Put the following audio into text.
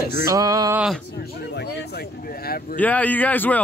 Yeah, you guys will.